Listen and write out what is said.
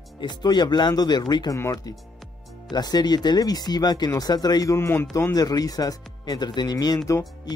Estoy hablando de Rick and Morty, la serie televisiva que nos ha traído un montón de risas, entretenimiento y